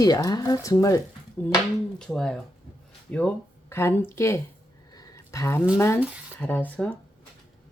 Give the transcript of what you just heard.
아, 정말 좋아요. 요 간깨 반만 갈아서.